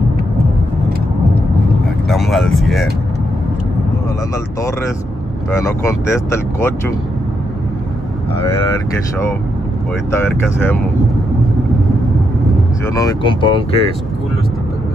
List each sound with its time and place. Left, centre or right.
2.0 s vehicle: centre
5.6 s speech: centre
10.1 s speech: centre
12.8 s speech: centre